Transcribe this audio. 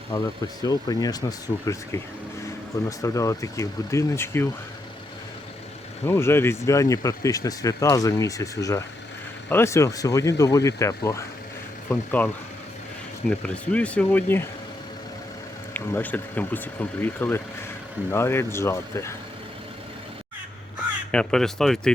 Але костьол, звісно, суперський. Понаставляли таких будиночків. Ну, вже різдвяні практично свята за місяць вже. Але сьогодні доволі тепло. Фонтан не працює сьогодні. Бачите, таким бусиком приїхали наряджати. Я перестав йти.